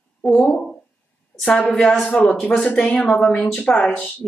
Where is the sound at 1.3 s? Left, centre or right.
Centre.